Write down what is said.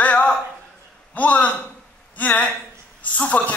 Veya Muğla'nın yine su fakiri.